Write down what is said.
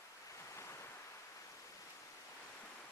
(no speech)